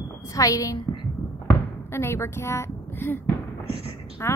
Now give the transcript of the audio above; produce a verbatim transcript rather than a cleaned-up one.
It's hiding. The neighbor cat. I